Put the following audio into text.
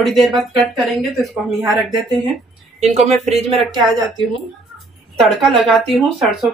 थोड़ी देर बाद कट करेंगे तो इसको हम यहाँ रख देते हैं। इनको मैं फ्रिज में रख के आ जाती हूँ। तड़का लगाती हूँ सरसों।